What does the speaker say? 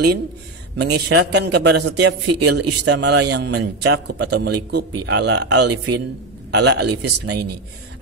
Mengisyaratkan kepada setiap fi'il ishtamala yang mencakup atau melikupi ala alifisnaini.